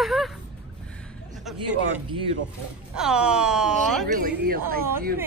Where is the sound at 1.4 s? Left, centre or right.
Centre.